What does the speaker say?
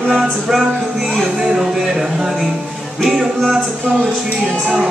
Lots of broccoli, a little bit of honey. Read 'em lots of poetry and tell 'em.